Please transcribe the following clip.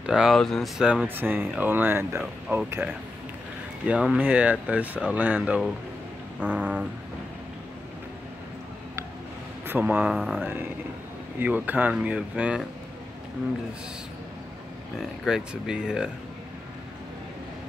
2017, Orlando. Okay. Yeah, I'm here at this Orlando for my UEconomy event. I'm just, man, great to be here.